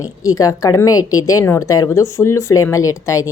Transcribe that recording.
ಈಗ ಕಡಿಮೆ ಇಟ್ಟಿದ್ದೆ, ನೋಡ್ತಾ ಇರ್ಬೋದು, ಫುಲ್ ಫ್ಲೇಮಲ್ಲಿ ಇಡ್ತಾ ಇದ್ದೀನಿ.